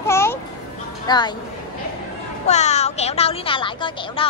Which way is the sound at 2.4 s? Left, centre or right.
Centre.